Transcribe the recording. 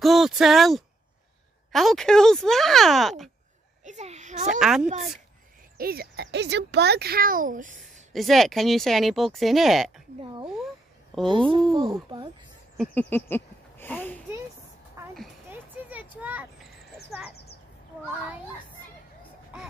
Go tell. How cool's that? It's a house. It's an ant. Bug. It's a bug house. Is it? Can you see any bugs in it? No. Oh. Bugs. And this is a trap. A trap. Flies.